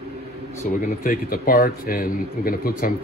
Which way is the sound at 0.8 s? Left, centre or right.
Left.